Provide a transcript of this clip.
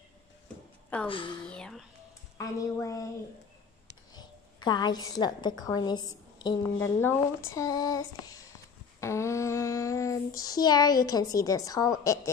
Oh yeah. Anyway, guys, look, the coin is in the lotus. And here you can see this hole. It